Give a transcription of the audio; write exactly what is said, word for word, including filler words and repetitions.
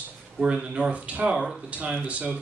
Were in the North Tower at the time the South